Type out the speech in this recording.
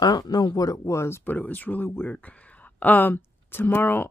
I don't know what it was, but it was really weird. Tomorrow